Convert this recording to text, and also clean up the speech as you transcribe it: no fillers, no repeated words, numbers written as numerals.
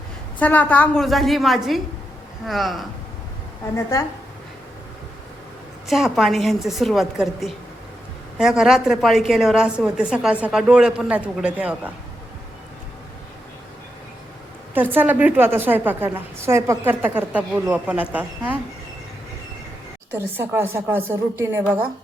चला, आता आंघोळ झाली माझी. हां, आणि आता चहा पाणी ह्यांची सुरुवात करते. ह्या का रात्रपाळी केल्यावर असं होते, सकाळ सकाळ डोळे पण नाहीत उघडत हे का. तर चला, भेटू आता स्वयंपाकाला. स्वयंपाक करता करता बोलू आपण आता. हां, तर सकाळ सकाळचं रुटीन आहे बघा.